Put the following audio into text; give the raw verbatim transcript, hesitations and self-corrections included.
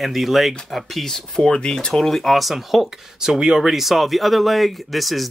And the leg uh, piece for the Totalee Awesome Hulk. So we already saw the other leg. This is